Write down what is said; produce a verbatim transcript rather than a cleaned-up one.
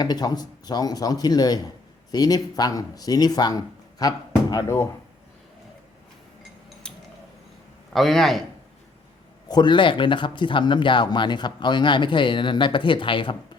เป็นสองสองสองชิ้นเลย สีนี้ฟัง สีนี้ฟังครับเอาดู เอาง่ายๆ คนแรกเลยนะครับ ที่ทำน้ำยาออกมาเนี่ยครับ เอาง่ายๆไม่ใช่ในประเทศไทยครับ